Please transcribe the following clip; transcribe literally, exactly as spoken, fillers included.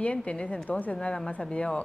En ese entonces nada más había.